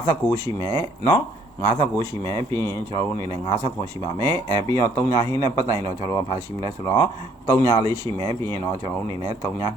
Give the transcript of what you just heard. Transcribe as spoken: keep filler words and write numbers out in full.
ကိုးရှိမယ်နော်ငါးဆယ့်ကိုးရှိမယ်ပြီးရင်ကျွန်တော်တို့အနေနဲ့ငါးဆယ့်ကိုးရှိပါမယ်အဲပြီးတော့သုညဟင်းနဲ့ပတ်သက်ရင်တော့ကျွန်တော်တို့ကဘာရှိမလဲဆိုတော့သုညလေးရှိမယ်ပြီးရင်တော့ကျွန်တော်တို့အနေနဲ့သုည။